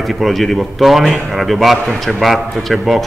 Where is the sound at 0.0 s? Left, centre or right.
Centre.